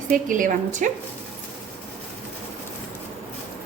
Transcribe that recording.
શેકી લેવાનું છે.